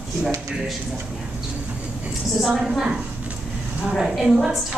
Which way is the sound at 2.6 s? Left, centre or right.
Centre.